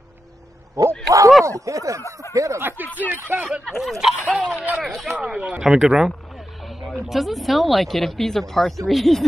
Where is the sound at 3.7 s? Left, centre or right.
Centre.